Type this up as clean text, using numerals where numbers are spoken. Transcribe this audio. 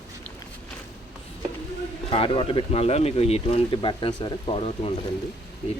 Hot water పెట్టిన వల్ల మీకు ఎటువంటి బట్ట సరే పాడవుతూ ఉంటుందండి.